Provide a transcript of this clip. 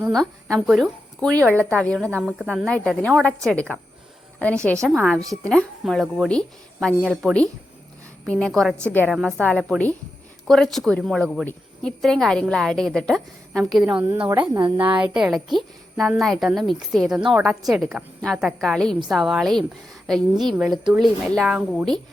ഒന്ന് നമുക്കൊരു കുഴിയുള്ള തവി കൊണ്ട് നമുക്ക് നന്നായിട്ട് അതിനെ ഉടച്ചെടുക്കാം. അതിനുശേഷം ആവശ്യത്തിന് മുളക് പൊടി, മഞ്ഞൾപ്പൊടി, പിന്നെ കുറച്ച് ഗരം മസാലപ്പൊടി, കുറച്ച് കുരുമുളക് പൊടി, ഇത്രയും കാര്യങ്ങൾ ആഡ് ചെയ്തിട്ട് നമുക്കിതിനൊന്നുകൂടെ നന്നായിട്ട് ഇളക്കി നന്നായിട്ടൊന്ന് മിക്സ് ചെയ്തൊന്ന് ഉടച്ചെടുക്കാം. ആ തക്കാളിയും സവാളയും ഇഞ്ചിയും വെളുത്തുള്ളിയും എല്ലാം കൂടി.